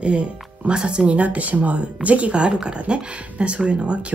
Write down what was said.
摩擦になってしまう時期があるからね。そういうのは気を